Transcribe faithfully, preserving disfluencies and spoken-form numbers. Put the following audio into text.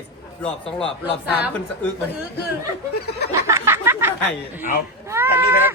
รอบสองรอบรอบสามเพิ่นสะอึก อื้อคือ ไห้ เอาทางนี้ทางนั้น